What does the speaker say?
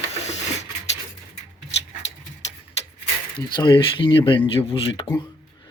I co jeśli nie będzie w użytku?